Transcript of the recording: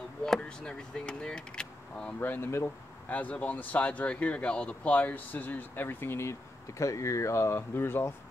Waters and everything in there, right in the middle. As of on the sides right here, I got all the pliers, scissors, everything you need to cut your lures off.